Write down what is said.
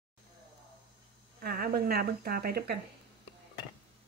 เบิ่งหน้าเบิ่งตาไปนำกัน